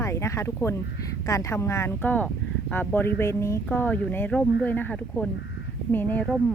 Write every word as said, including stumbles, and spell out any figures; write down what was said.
นะคะ ทุกคนการทำงานก็ บริเวณนี้ก็อยู่ในร่มด้วยนะคะ ทุกคน มีในร่ม